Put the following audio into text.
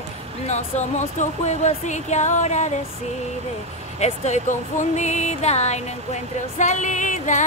No somos tu juego, así que ahora decide. Estoy confundida y no encuentro salida.